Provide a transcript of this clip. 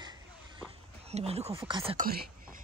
Ndi vha ndi khou fokhasa khori.